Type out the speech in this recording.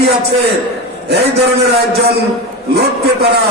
আছে, এই ধরনের একজন লোককে তারা।